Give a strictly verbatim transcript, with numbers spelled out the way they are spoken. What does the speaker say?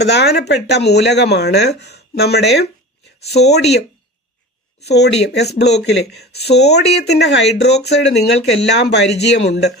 പ്രധാനപ്പെട്ട മൂലകമാണ് നമ്മുടെ sodium. Sodium S ബ്ലോക്കിലെ സോഡിയത്തിന്റെ ഹൈഡ്രോക്സൈഡ് നിങ്ങൾക്കെല്ലാം പരിചയമുണ്ട്.